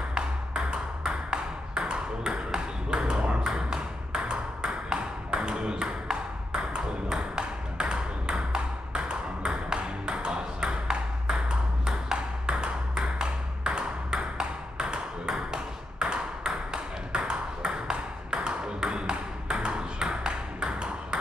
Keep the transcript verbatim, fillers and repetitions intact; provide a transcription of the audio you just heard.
Shoulder turn. So there's really no arm swing there. Okay? All I'm doing is holding up. Okay? Holding up. Arm goes behind, last side. Good. Okay. Always leaning into the shot. Leaning into the shot.